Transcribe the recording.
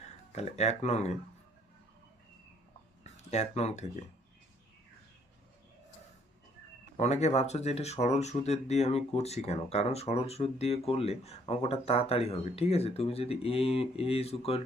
তাহলে এক নং থেকে অনেকে ভাবছো যে এটা সরল সুদের দিয়ে আমি করছি কেন, কারণ সরল সুদ দিয়ে করলে অঙ্কটা তাড়াতাড়ি হবে, ঠিক আছে। তুমি যদি এ is equal.